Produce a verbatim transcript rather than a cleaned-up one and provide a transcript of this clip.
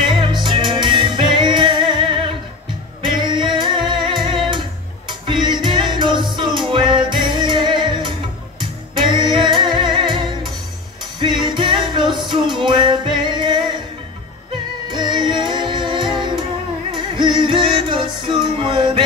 Chérie, benyen, benyen, vide dlo sou mwen, benyen, benyen, vide dlo sou mwen, benyen, benyen, vide dlo sou mwen.